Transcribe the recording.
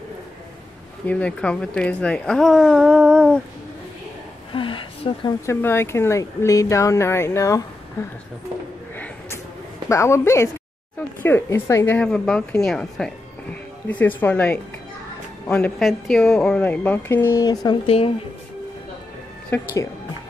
Give the comforter is like, so comfortable. I can like lay down right now. But our bed is so cute. It's like they have a balcony outside. This is for like on the patio or like balcony or something. So cute.